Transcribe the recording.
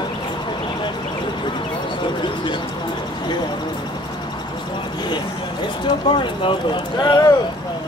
It's still burning though, but.